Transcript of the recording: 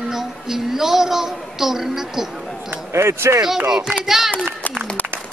Il loro tornaconto. E certo. Sono i pedanti.